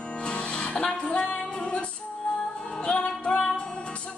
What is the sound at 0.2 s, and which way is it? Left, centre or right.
Music, left.